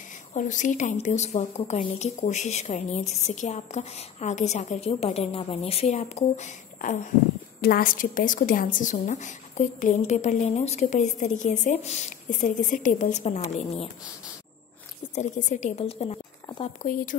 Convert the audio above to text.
और उसी टाइम पे उस वर्क को करने की कोशिश करनी है, जिससे कि आपका आगे जा कर के वो बर्डन ना बने। फिर आपको लास्ट टिप है, इसको ध्यान से सुनना। आपको एक प्लेन पेपर लेना है, उसके ऊपर इस तरीके से टेबल्स बना लेनी है। इस तरीके से टेबल्स बना। अब आपको ये जो